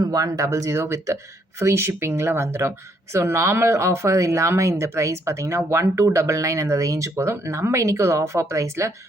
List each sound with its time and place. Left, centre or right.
0.1 s speech: right
0.4 s speech: right